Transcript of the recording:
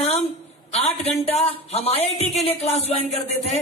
हम 8 घंटा हम आईआईटी के लिए क्लास ज्वाइन करते थे।